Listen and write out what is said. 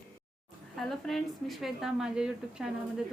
Hello friends, मी श्वेता. माझ्या YouTube चॅनलमध्ये.